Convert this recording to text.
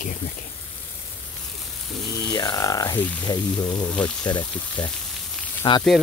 Neki. Jaj, de jó, hogy szeretik te. Átér.